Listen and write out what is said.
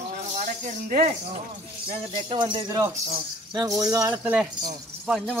வடக்கு இருந்து நாங்க தெக்க வந்திருக்கிறோம். நாங்க ஒரு காலத்துல பஞ்சம்.